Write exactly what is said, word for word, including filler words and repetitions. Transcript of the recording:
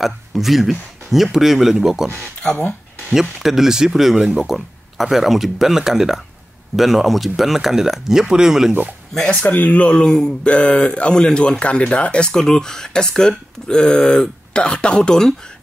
Ak ville bi, ñëpp réew mi la ñu bokkoon. Ah bon? Ñëpp tête de liste yëpp réew mi la ñu bokkoon. A P R amu ci benn candidat, Benno amu ci benn candidat, ñëpp réew mi la ñu bokk. Mais est-ce que loolu amu leen ci woon candidat? Est-ce que du est-ce que tax taxutoon?